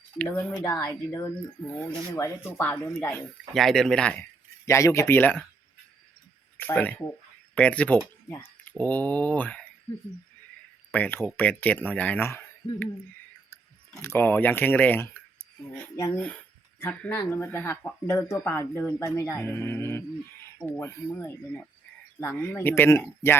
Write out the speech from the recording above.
เดินไม่ได้ เดิน โอ้โห ยังไม่ไหวเลย ตัวเปล่าเดินไม่ได้เลย ยายเดินไม่ได้ ยายอายุกี่ปีแล้ว ตอนนี้ 86 86 จ้ะ โอ้ย 86 87 เนาะยายเนาะ ก็ยังแข็งแรง โอ้ ยังหัดนั่งแล้วมันจะหัดเดินตัวเปล่าเดินไปไม่ได้เลย ปวดเมื่อยไปหมด หลังไม่ นี่เป็นยาย